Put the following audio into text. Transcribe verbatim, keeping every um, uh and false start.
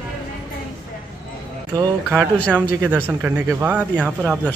तो खाटू श्याम जी के दर्शन करने के बाद यहाँ पर आप दर्शन।